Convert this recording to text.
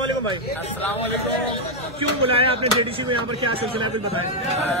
भाई अस्सलाम वालेकुम। क्यों बुलाया आपने जेडीसी को यहाँ पर, क्या सिलसिला है, कुछ बताएं।